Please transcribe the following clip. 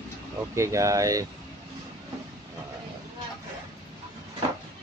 Okey guys.